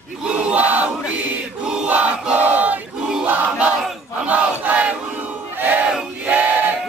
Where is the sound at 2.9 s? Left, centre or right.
Centre.